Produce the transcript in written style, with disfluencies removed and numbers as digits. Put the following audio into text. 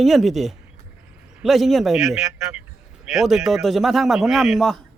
งยืนพี่ติ เลยเชียงยืนไป แม่น แม่นครับ โอ้ ตัวจะมาทางบ้านโพนงามแม่นบ่